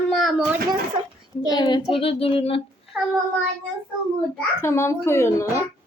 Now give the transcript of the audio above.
Tamam oynasın. Evet, bu da Duru'nun. Tamam oynasın burada. Tamam, koy onu.